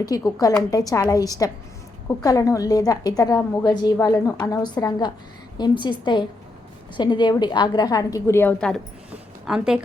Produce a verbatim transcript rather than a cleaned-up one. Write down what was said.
కుక్కలంటే చాలా ఇష్టం. కుక్కలను లేదా ఇతర మూగజీవాలను అనవసరంగా హింసిస్తే శనిదేవుడి ఆగ్రహానికి గురి అవుతారు. అంతే.